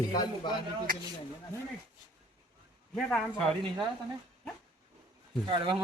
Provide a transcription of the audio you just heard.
છરી નહીં લાયા તમે? કાઢવામાં.